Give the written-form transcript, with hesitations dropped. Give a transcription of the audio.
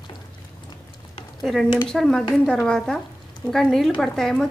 2 నిమిషాలు మగ్గిన తర్వాత ఇంకా నీళ్లు పడతాయేమో.